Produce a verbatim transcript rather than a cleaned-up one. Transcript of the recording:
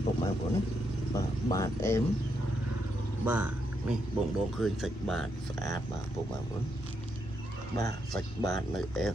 ពុកម៉ែបងប្អូនណាបាទបាតអែមបាទនេះបងបងឃើញសាច់បាតស្អាតបាទពុកម៉ែបងប្អូនបាទសាច់បាតនៅអែម។